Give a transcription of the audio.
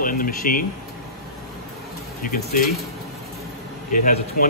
In the machine, you can see it has a 20.